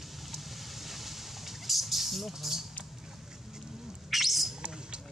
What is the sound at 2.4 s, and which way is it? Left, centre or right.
Speech, centre.